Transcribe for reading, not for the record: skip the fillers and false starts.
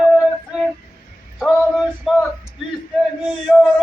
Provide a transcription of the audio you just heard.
Çalışmak istemiyorum.